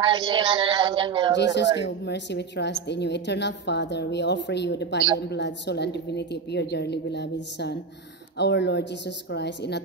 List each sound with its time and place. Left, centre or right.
0.0 s a woman's voice: centre
1.3 s a woman's voice: left
8.4 s a woman's voice: left